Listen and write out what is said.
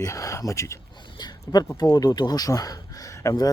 Мочить. Тепер по поводу того, що МВС.